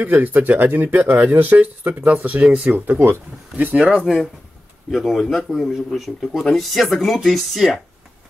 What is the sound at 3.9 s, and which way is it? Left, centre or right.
Speech, centre.